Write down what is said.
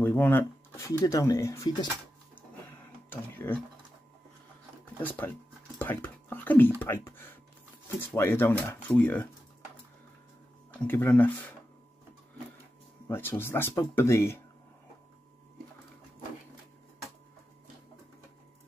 We want to feed it down there, feed this down here, this pipe, how can be pipe, feed this wire down here, through here, and give it enough. Right, so that's about there.